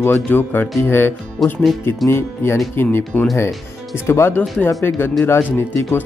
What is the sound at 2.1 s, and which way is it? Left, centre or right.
Speech, left.